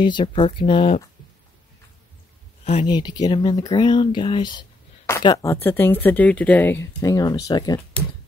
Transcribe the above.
These are perking up. I need to get them in the ground, guys. Got lots of things to do today. Hang on a second.